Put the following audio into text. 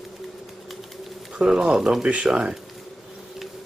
Put it all, don't be shy.